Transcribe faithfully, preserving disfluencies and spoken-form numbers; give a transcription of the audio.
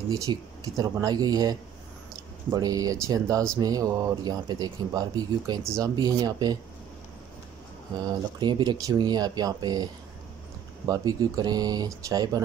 नीचे की तरफ बनाई गई है बड़े अच्छे अंदाज में। और यहाँ पे देखें बारबेक्यू का इंतज़ाम भी है, यहाँ पे लकड़ियाँ भी रखी हुई हैं। आप यहाँ पे बारबेक्यू करें, चाय बना।